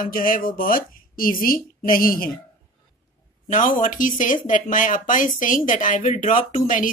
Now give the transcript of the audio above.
जो है वो बहुत इजी नहीं है। Now what he says that my Appa is saying that I will drop too many.